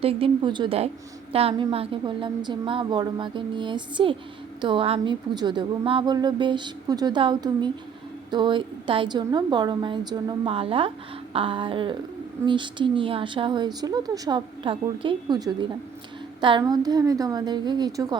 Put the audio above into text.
দিন পুজো দেয়। তা আমি মাকে বললাম যে মা, বড় মাকে নিয়ে এসেছি, তো আমি পুজো দেবো। মা বলল বেশ, পুজো দাও তুমি। তো তাই জন্য বড় মায়ের জন্য মালা আর মিষ্টি নিয়ে আসা হয়েছিল, তো সব ঠাকুরকেই পুজো দিলাম। তার মধ্যে আমি তোমাদেরকে কিছু